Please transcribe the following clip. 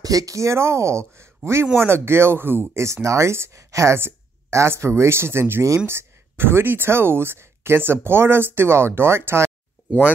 Picky at all. We want a girl who is nice, has aspirations and dreams, pretty toes, can support us through our dark time.